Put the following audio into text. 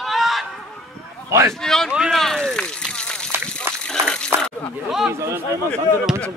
Leon, prima! Die sollen einmal Sand in der Hand zum